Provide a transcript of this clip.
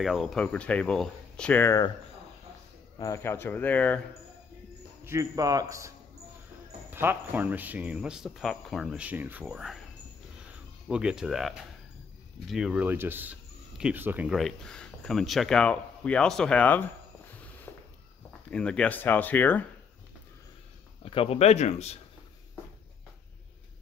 They got a little poker table, chair, couch over there, jukebox, popcorn machine. What's the popcorn machine for? We'll get to that. View really just keeps looking great. Come and check out. We also have in the guest house here a couple bedrooms.